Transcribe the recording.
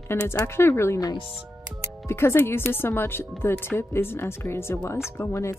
And it's actually really nice. Because I use this so much, the tip isn't as great as it was, but when it's